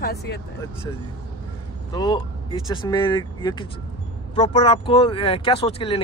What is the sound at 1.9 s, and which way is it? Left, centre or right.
Speech, centre.